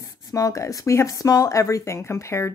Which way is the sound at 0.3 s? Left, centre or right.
Left.